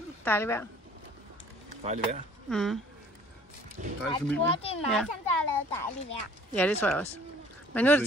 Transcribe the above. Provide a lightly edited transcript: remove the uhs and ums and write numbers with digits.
Dejligt vejr. Dejligt vejr. Dejlig familie. Jeg tror, det er mig, som der har lavet dejligt vejr. Ja, det tror jeg også. Men nu er det.